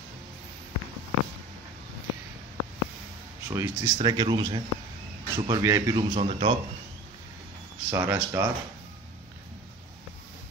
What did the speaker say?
सो इस तरह के रूम्स हैं, super VIP rooms on the top, Sahara star.